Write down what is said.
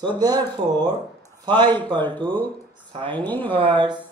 So therefore phi equal to sine inverse.